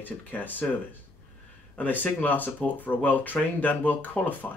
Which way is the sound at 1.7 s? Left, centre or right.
Left.